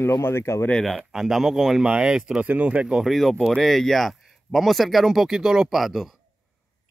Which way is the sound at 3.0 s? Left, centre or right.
Centre.